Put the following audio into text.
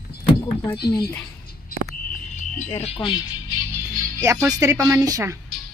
Compartment. Aircon. I-upholstery pa man ni siya.